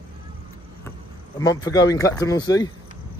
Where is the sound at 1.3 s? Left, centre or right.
Centre.